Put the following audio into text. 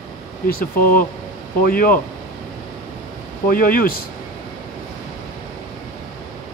It's for your use.